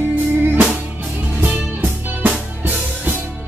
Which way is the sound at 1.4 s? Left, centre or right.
Right.